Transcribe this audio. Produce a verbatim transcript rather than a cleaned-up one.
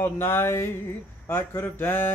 All night I could have danced.